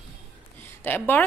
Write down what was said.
طيب.